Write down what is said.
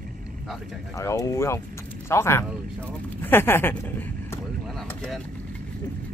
Đó, trời ơi. Trời ơi không. Sót hả? Ừ, sót. Bự mà nằm ở trên.